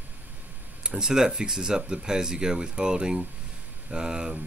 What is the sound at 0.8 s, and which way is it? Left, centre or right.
Speech, centre.